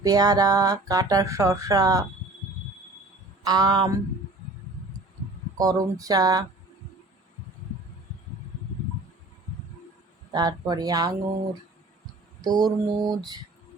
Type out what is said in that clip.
পেয়ারা, কাটা শসা, আম, করমচা, তারপরে আঙুর, তরমুজ।